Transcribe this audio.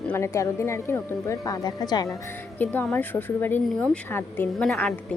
মানে 13 দিন আর কি নতুন বউয়ের পা দেখা যায় না। কিন্তু আমার শ্বশুরবাড়ির নিয়ম 7 দিন, মানে 8 দিন।